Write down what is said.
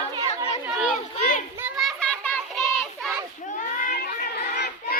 9 7 63.